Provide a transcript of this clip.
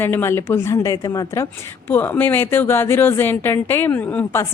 మల్లెపూల దండ అయితే మాత్రం. మేమైతే ఉగాది రోజు ఏంటంటే పసుపు.